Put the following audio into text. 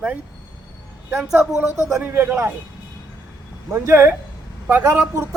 नाही, त्यांचा बोलवता धनी वेगळा आहे. म्हणजे पगारापुरता.